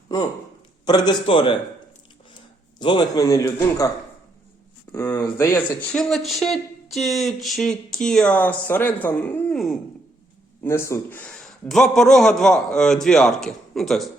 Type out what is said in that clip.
Ну, предыстория. Дзвонить мені людинка. Здається, чи Лачетті, чи Kia Sorento, не суть. Два порога, дві арки. Ну, то есть,